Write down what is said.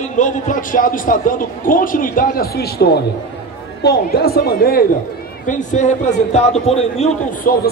Novo Prateado está dando continuidade à sua história. Bom, dessa maneira, vem ser representado por Enilton Souza.